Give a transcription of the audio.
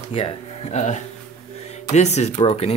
Yeah, this is broken.